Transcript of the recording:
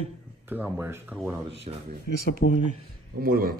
Pela morte, cagou nada de tirar, velho. Essa porra ali. Amor, mano.